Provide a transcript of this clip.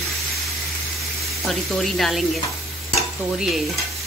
Sorry तोरी डालेंगे, तोरी है ये।